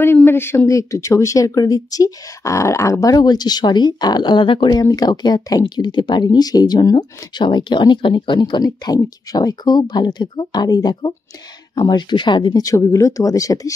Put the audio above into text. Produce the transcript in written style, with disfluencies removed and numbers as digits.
মেম্বারের সঙ্গে একটু ছবি শেয়ার করে দিচ্ছি। আর আবারও বলছি সরি, আলাদা করে আমি কাউকে আর thank you দিতে পারিনি, সেই জন্য সবাইকে অনেক অনেক অনেক অনেক thank you. সবাই খুব ভালো থেকো। আর এই দেখো আমার একটু সারাদিনের ছবিগুলো তোমাদের সাথে।